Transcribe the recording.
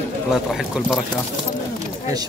الله يطرح لكم البركة. ايش؟